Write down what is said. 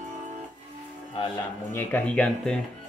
A la muñeca gigante.